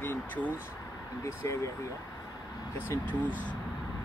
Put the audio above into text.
In twos in this area here, just in twos.